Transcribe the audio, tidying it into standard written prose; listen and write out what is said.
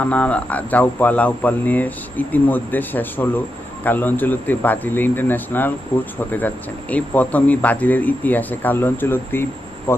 নানা জাউপাল আউপাল নিয়ে ইতিমধ্যে শেষ হলো। কার্লো আনচেলত্তি ব্রাজিলের ইন্টারন্যাশনাল কোচ হতে যাচ্ছেন। এই প্রথমই ব্রাজিলের ইতিহাসে কার্লো আনচেলত্তি।